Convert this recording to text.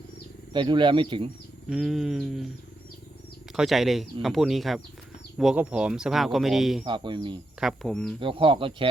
แต่ดูแลไม่ถึง อืม เข้าใจเลยคำพูดนี้ครับ วัวก็ผอมสภาพก็ไม่ดี สภาพก็ไม่มี ครับผม แล้วคอกก็แฉะ